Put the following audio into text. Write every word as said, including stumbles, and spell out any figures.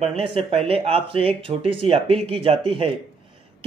बढ़ने से पहले आपसे एक छोटी सी अपील की जाती है।